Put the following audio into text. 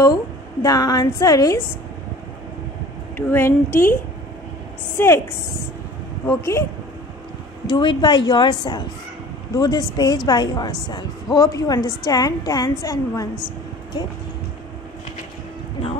So the answer is 26. Okay, do it by yourself. Do this page by yourself. Hope you understand tens and ones. Okay. Now.